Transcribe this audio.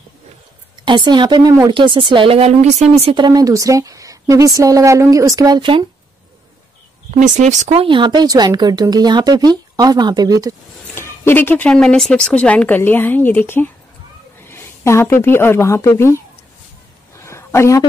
ऐसे यहाँ पे मैं मोड़ के ऐसे सिलाई लगा लूंगी। सेम इसी तरह मैं दूसरे में भी सिलाई लगा लूंगी। उसके बाद फ्रेंड मैं स्लीव्स को यहाँ पे ज्वाइन कर दूंगी, यहाँ पे भी और वहाँ पे भी। तो ये देखिए फ्रेंड मैंने स्लीव्स को ज्वाइन कर लिया है, ये देखिए यहाँ पे भी और वहाँ पे भी। और यहाँ पे।